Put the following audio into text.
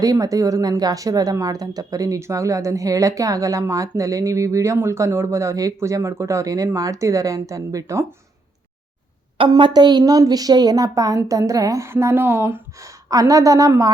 ಮತ್ತು ಇವ್ರಿಗೆ ನನಗೆ ಆಶೀರ್ವಾದ ಮಾಡಿದಂಥ ಪರಿ ನಿಜವಾಗ್ಲೂ ಅದನ್ನು ಹೇಳೋಕ್ಕೆ ಆಗಲ್ಲ ಮಾತಿನಲ್ಲಿ. ನೀವು ಈ ವಿಡಿಯೋ ಮೂಲಕ ನೋಡ್ಬೋದು ಅವ್ರು ಹೇಗೆ ಪೂಜೆ ಮಾಡಿಕೊಟ್ರು, ಅವ್ರು ಏನೇನು ಮಾಡ್ತಿದ್ದಾರೆ ಅಂತ ಅಂದ್ಬಿಟ್ಟು. ಮತ್ತು ಇನ್ನೊಂದು ವಿಷಯ ಏನಪ್ಪ ಅಂತಂದರೆ, ನಾನು ಅನ್ನದಾನ.